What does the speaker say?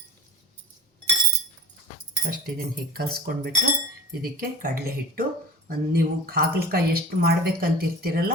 First ಇದನ್ನು ಹೀಗೆ ಕಲಿಸ್ಕೊಂಡ್ಬಿಟ್ಟು ಇದಕ್ಕೆ ಕಡಲೆ ಹಿಟ್ಟು ಒಂದು, ನೀವು ಹಾಗಲಕಾಯಿ ಎಷ್ಟು ಮಾಡಬೇಕಂತಿರ್ತೀರಲ್ಲ.